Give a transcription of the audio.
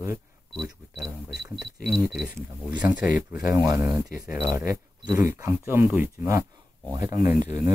보여주고 있다는 것이 큰 특징이 되겠습니다. 뭐 위상차 AF를 사용하는 DSLR의 구조적인 강점도 있지만 해당 렌즈는